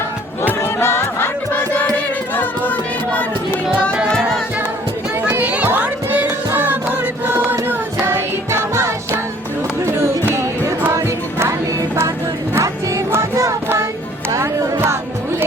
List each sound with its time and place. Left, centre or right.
0.4 s music: left
5.4 s music: centre; by 8.9 s right
10.3 s music: right
12.5 s music: right